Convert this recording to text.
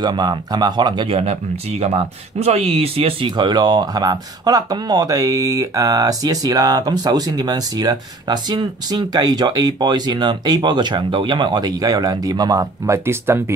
噶嘛，係嘛？可能一樣咧，唔知噶嘛。咁所以試一試佢咯，係嘛？好啦，咁我哋試一試啦。咁首先點樣試咧？嗱，先計咗 A boy 先啦。A boy 嘅長度，因為我哋而家有兩點啊嘛，咪 distance。